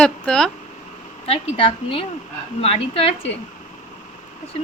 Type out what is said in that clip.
তো। তার কি দাঁত নেই? মাড়ি তো আছে।